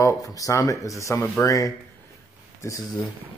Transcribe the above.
From Summit. It's a Summit brand. This is a